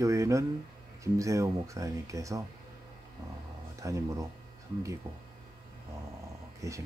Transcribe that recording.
교회는 김세호 목사님께서 담임으로 섬기고 계신.